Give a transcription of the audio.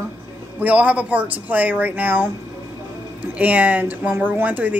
We all have a part to play right now. And when we're going through